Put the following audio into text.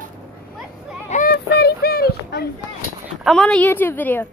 What's that? Fatty, fatty. I'm on a YouTube video.